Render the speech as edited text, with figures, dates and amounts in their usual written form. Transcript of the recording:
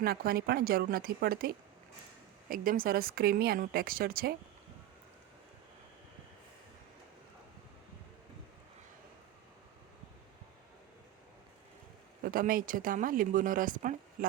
નાખવાની પણ જરૂર નથી પડતી. એકદમ સરસ ક્રીમી આનું ટેક્સચર છે. તો તમે ઈચ્છો તો આમાં લીંબુનો રસ પણ.